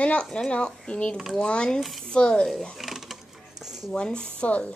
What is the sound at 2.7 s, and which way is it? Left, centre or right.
Sewing machine, centre.